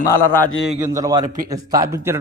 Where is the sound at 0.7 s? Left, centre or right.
Centre.